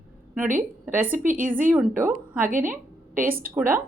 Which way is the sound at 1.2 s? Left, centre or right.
Right.